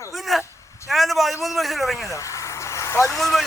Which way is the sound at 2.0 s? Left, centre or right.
Left.